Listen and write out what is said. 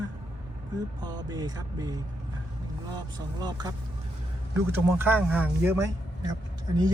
ปึ๊บพอเบรกครับเบรกหนึ่งรอบสองรอบครับ ดูกระจกมองข้างห่างเยอะไหมนะครับ อันนี้